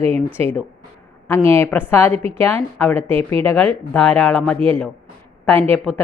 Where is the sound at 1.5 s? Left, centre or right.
Centre.